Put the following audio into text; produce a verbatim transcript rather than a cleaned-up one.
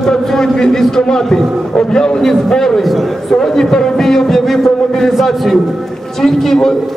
Працюють військкомати, об'явлені збори. Сьогодні Парубій об'явив про мобілізацію. Тільки.